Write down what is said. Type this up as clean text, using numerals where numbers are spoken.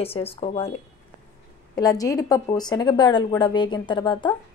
వేసేసుకోవాలి. ఇలా జీడిపప్పు శనగబేడలు కూడా వేగిన తర్వాత.